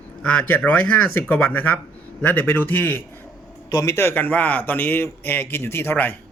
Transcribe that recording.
750 กว่าวัตต์นะครับ แล้วเดี๋ยวไปดูที่ ตัวมิเตอร์กันว่าตอนนี้แอร์กินอยู่ที่เท่าไหร่